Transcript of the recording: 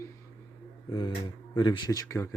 Öyle bir şey çıkıyor arkadaşlar.